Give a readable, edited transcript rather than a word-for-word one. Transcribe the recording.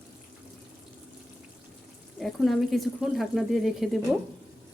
এখন আমি কিছুক্ষণ ঢাকনা দিয়ে রেখে দেব।